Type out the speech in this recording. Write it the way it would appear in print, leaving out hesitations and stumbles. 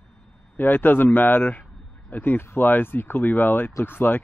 Yeah, it doesn't matter. I think it flies equally well, it looks like.